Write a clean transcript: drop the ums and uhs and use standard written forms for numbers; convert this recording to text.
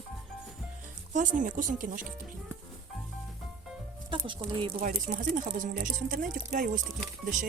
Класні м'якусенькі ножки в теплі. Також, коли буваю десь в магазинах або замовляю щось в інтернеті, купляю ось такі дешеві.